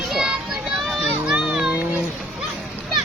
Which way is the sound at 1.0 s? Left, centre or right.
Centre.